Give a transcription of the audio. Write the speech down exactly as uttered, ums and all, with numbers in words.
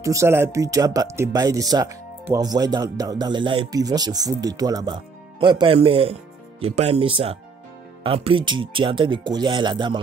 Tout ça là, et puis tu as te baillé de ça pour envoyer dans, dans, dans les lives, et puis ils vont se foutre de toi là-bas. Moi, j'ai pas aimé, hein. J'ai pas aimé ça. En plus, tu, tu es en train de causer à la dame.